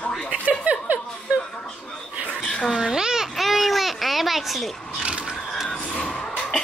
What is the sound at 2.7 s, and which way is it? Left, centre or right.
Speech, centre.